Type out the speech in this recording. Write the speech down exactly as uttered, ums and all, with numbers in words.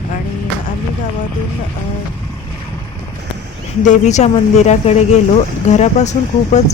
आणि आम्ही गावातून देवीच्या मंदिराकडे गेलो. घरापासून खूपच.